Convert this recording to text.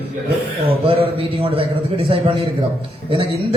வேற ஒரு மீட்டிங்கோடு வைக்கிறதுக்கு டிசைட் பண்ணியிருக்கிறோம். எனக்கு இந்த.